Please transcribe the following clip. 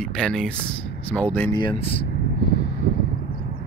Pennies, some old Indians.